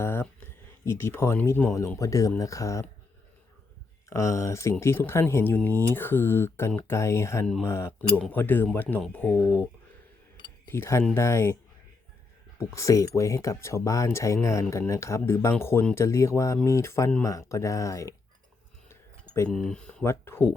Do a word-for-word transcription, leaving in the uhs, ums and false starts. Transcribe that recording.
บ อิทธิพรมีดหมอหลวงพ่อเดิมนะครับ สิ่งที่ทุกท่านเห็นอยู่นี้คือกรรไกรหั่นหมากหลวงพ่อเดิมวัดหนองโพ ที่ท่านได้ ปลุกเสกไว้ให้กับชาวบ้านใช้งานกันนะครับ หรือบางคนจะเรียกว่ามีดฟันหมากก็ได้ เป็นวัตถุ